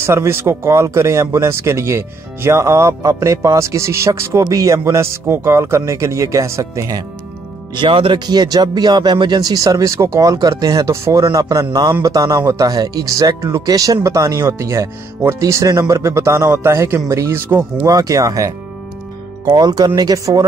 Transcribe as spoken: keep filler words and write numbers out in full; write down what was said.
Service को call करें ambulance के लिए, या आप अपने पास किसी शख्स को भी एम्बुलेंस को कॉल करने के लिए कह सकते हैं। याद रखिए, जब भी आप इमरजेंसी सर्विस को कॉल करते हैं तो फ़ौरन अपना नाम बताना होता है, एग्जैक्ट लोकेशन बतानी होती है और तीसरे नंबर पे बताना होता है कि मरीज़ को हुआ क्या है। कॉल करने के फ़ौरन।